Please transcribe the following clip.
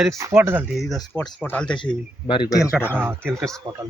Direct spot झाले इथं, spot spot आले त्याचे. तेलकट. बारीक बारीक spot. हा, तेलकट स्पॉट आले.